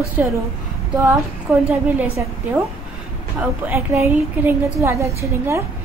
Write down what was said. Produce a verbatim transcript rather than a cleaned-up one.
Poster हो, तो आप कौन सा भी ले सकते हो। और एक्रेलिक रहेगा तो ज़्यादा अच्छा रहेगा।